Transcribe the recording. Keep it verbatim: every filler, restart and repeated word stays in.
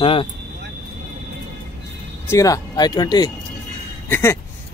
हाँ ठीक ना आई ट्वेंटी।